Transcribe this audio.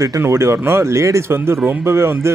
Return ஓடி வரணும். Ladies வந்து ரொம்பவே வந்து